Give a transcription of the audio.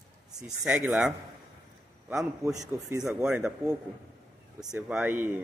Se segue lá. Lá no post que eu fiz agora, ainda há pouco, você vai.